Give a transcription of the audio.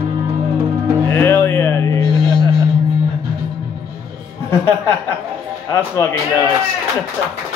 Hell yeah, dude. That's fucking nice.